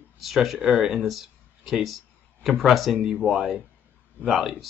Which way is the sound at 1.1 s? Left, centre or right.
Centre.